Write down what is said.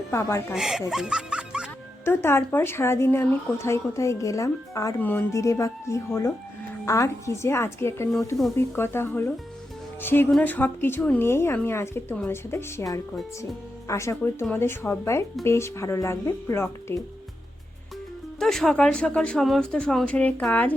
বাবার কাছ থেকে। তো তারপর সারাদিনে আমি কোথায় কোথায় গেলাম আর মন্দিরে বা কি হলো আর কি যে আজকে একটা নতুন অভিজ্ঞতা হলো, সেগুলো সব কিছু নিয়েই আমি আজকে তোমাদের সাথে শেয়ার করছি। আশা করি তোমাদের সবাই বেশ ভালো লাগবে ব্লগটি। তো সকাল সকাল সমস্ত সংসারের কাজ